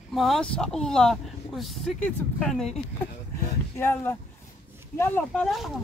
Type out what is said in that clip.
ما شاء الله كلشي كيتبعني. يلا يلا طلع.